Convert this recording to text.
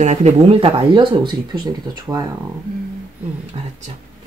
근데 몸을 다 말려서 옷을 입혀주는 게 더 좋아요. 알았죠?